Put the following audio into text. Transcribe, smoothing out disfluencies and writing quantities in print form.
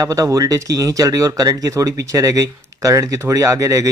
पता वोल्टेज की यहीं चल रही है और करंट की थोड़ी पीछे रह गई, करंट की थोड़ी आगे रह गई।